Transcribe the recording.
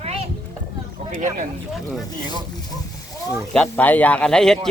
ไปเห็นอันนี่เขา จัดไป อยากอันไหนเฮ็ดกิน